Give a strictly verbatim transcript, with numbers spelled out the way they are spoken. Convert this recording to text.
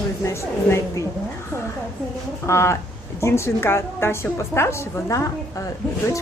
Знайти. А дівчинка, та, що постарше, вона е, дочка.